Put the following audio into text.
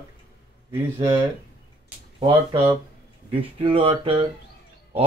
Is a pot of distilled water.